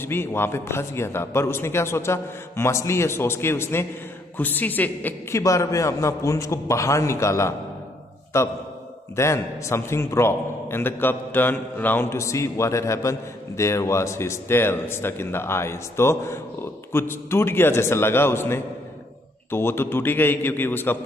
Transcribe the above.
भी वहाँ पे फंस गया था। पर उसने क्या सोचा, मछली है सोच के उसने खुशी से एक ही बार में अपना पूंछ को बाहर निकाला। तब then something broke and the cub turned round to see what had happened. There was his tail stuck in the ice. तो कुछ टूट गया जैसा लगा उसने, तो वो तो टूटेगा ही क्योंकि उसका।